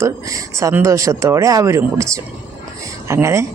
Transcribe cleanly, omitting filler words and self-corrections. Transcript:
സന്തോഷത്തോടെ അവരും കുടിച്ചു. അങ്ങനെ.